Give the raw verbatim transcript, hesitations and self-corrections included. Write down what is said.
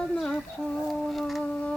Навколо.